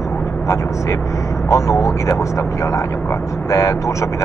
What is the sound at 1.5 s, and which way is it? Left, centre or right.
Speech, left.